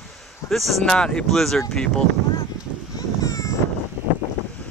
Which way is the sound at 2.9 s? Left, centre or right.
Left.